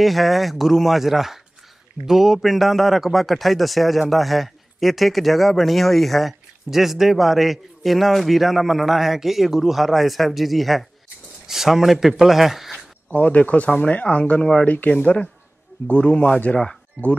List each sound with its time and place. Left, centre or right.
0.0 s a man's voice: centre
13.1 s speech: left